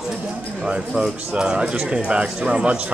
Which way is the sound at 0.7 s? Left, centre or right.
Right.